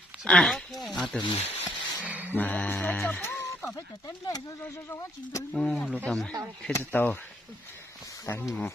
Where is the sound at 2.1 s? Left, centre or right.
Centre.